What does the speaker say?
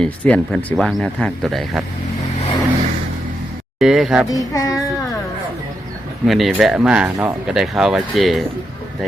เซียนเพิ่นสิวางแนวทางตัวใดครับ เจ๊ครับ ดีค่ะ มื้อนี้แวะมาเนาะก็ได้ข่าวว่าเจ ได